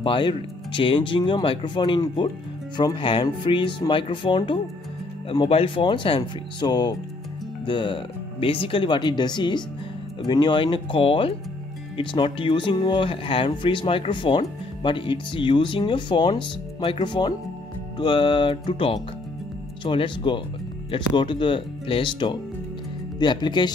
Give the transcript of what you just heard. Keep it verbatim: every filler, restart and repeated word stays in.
By changing your microphone input from hand-free's microphone to mobile phone's hand-free. So the basically what it does is, when you are in a call, it's not using your hand-free's microphone, but it's using your phone's microphone to, uh, to talk. So let's go let's go to the Play Store. The application.